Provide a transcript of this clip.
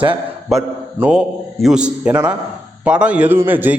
But no use. என்னென்னா படம் எதுவுமே.